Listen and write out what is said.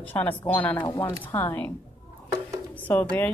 Electronics going on at one time. So there.